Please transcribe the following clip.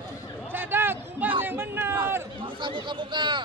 Cedak, umpan yang benar. Buka, buka, buka.